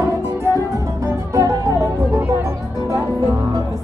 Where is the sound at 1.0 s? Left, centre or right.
Right.